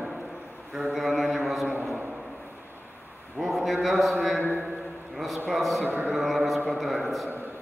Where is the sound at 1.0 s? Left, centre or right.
Centre.